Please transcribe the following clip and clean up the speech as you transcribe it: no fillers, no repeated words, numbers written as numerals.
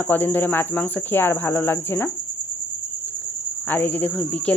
কদিন ধরে মাছ মাংস খেয়ে আর ভালো লাগছে না। আর এই যে দেখুন বিকেল।